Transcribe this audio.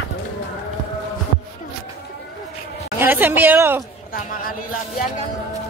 Enak sing piye lho? Pertama kali latihan kan.